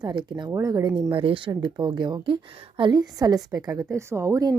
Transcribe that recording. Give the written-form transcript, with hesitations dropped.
ತಾರೀಕಿನ ಒಳಗಡೆ ನಿಮ್ಮ ರೇಷನ್ ಡಿಪೋಗೆ ಹೋಗಿ ಅಲ್ಲಿ ಸಲ್ಲಿಸಬೇಕಾಗುತ್ತೆ. ಸೊ ಅವ್ರೇನು